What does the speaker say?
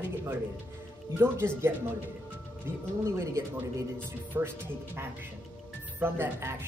To get motivated. You don't just get motivated. The only way to get motivated is to first take action. From that action.